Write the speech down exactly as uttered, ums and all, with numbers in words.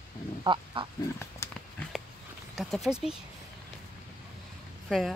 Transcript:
Ah, ah. Got the frisbee? Freya.